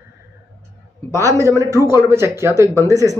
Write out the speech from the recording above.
बाद में जब मैंने ट्रू कॉलर पे चेक किया तो एक बंदे से इसने